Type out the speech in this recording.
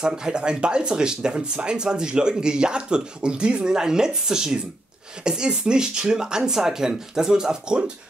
Auf einen Ball zu richten, der von 22 Leuten gejagt wird, um diesen in ein Netz zu schießen. Es ist nicht schlimm anzuerkennen, dass wir uns aufgrund